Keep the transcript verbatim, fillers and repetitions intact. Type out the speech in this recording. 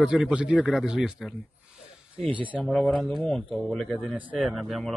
Situazioni positive create sugli esterni. Sì, ci stiamo lavorando molto con le catene esterne, abbiamo